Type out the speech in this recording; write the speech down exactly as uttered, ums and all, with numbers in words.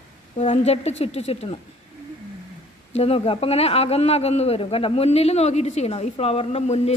ഒരു അഞ്ചെട്ട് ചുറ്റ് ചുറ്റണം. ഇത് നോക്കുക. അപ്പം ഇങ്ങനെ അകന്നകന്ന് വരും കണ്ടോ. മുന്നിൽ നോക്കിയിട്ട് ചെയ്യണം, ഈ ഫ്ലവറിന്റെ മുന്നിൽ.